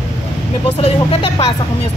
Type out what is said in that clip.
Mi esposo le dijo, ¿qué te pasa con mi